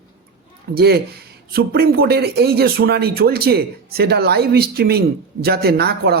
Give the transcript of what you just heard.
যে সুপ্রিম কোর্টের এই যে শুনানি চলছে সেটা লাইভ স্ট্রিমিং যাতে না করা।